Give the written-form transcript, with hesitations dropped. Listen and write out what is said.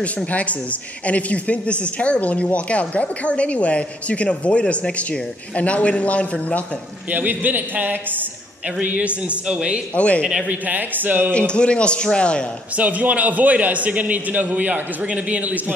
From PAXs, and if you think this is terrible and you walk out, grab a card anyway so you can avoid us next year and not wait in line for nothing. Yeah, we've been at PAX every year since 08. 08. And every PAX, so... Including Australia. So if you want to avoid us, you're going to need to know who we are, because we're going to be in at least one.